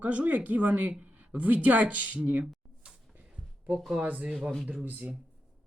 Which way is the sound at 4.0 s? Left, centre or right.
Right.